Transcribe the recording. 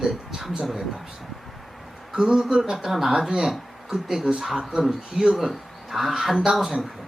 참석을 했다 합시다. 그걸 갖다가 나중에 그때 그 사건을 기억을 다 한다고 생각해요.